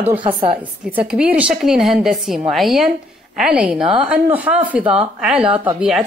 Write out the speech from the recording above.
الخصائص. لتكبير شكل هندسي معين علينا أن نحافظ على طبيعة.